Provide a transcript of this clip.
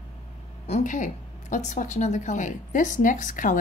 Okay, let's swatch another color. Okay, this next color